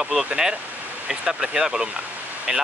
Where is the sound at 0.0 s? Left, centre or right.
Centre.